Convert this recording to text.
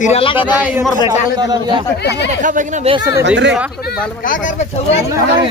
मोर बेटा। देखा ना बेस।